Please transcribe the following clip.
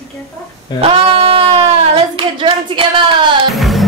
Together. Ah, let's get drunk together.